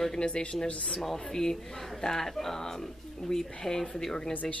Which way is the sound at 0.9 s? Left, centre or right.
Centre.